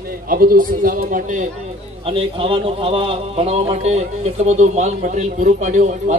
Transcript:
આ બધું સજાવવા માટે અને ખાવાનું ખાવા બનાવવા માટે કેટલો બધો માલ મટીરિયલ પૂરું પાડ્યો.